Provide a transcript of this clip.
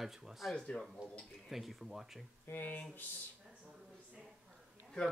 To us. I just do a mobile game. Thank you for watching. Thanks.